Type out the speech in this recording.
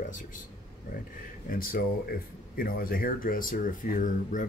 Hairdressers, right? And so if, you know, as a hairdresser, if your